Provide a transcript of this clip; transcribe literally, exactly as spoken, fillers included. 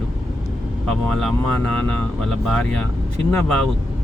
పాపం వాళ్ళ అమ్మ నాన్న, వాళ్ళ భార్య, చిన్న బాబు.